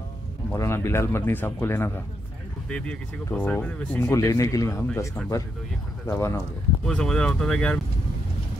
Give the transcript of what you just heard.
मौलाना बिलाल मदनी साहब को लेना था, दे दिया किसी को, तो उनको लेने के लिए हम 10 नंबर रवाना हुए। वो समझ रहा होता था कि यार।